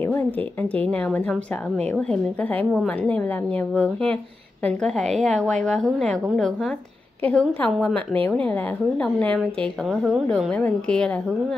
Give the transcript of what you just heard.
Anh chị nào mình không sợ miễu thì mình có thể mua mảnh này mình làm nhà vườn ha. Mình có thể quay qua hướng nào cũng được hết. Cái hướng thông qua mặt miễu này là hướng đông nam anh chị, còn cái hướng đường mấy bên kia là hướng.